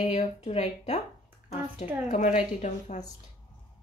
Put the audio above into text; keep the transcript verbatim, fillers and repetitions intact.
You have to write the after. After. Come on, write it down fast.